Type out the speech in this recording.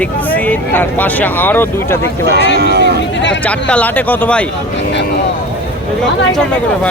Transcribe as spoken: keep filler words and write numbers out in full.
দেখছি তার পাশে আরো দুইটা দেখতে পাচ্ছি। আচ্ছা, চারটা লাটে কত ভাই? এগুলো পঞ্চান্ন করে ভাই।